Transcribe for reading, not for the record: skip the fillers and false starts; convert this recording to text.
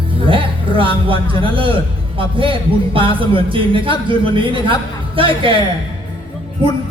และรางวัลชนะเลิศ ประเภทหุ่นปลาเสมือนจริงในค่ำคืนวันนี้นะครับ ได้แก่ หุ่น